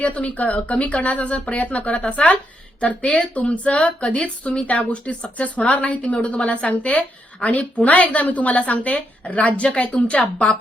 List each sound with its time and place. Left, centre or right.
0.0 s speech: left